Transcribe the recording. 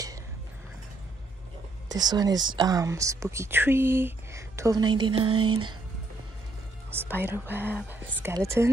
This one is Spooky Tree, $12.99. Spider web, skeleton.